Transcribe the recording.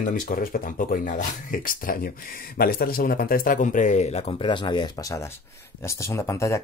Mis correos, pero tampoco hay nada extraño. Vale, esta es la segunda pantalla. Esta la compré las navidades pasadas. Esta segunda pantalla.